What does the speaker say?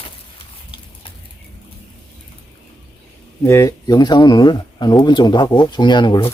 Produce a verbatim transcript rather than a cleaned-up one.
네, 영상은 오늘 한 오 분 정도 하고 종료하는 걸로.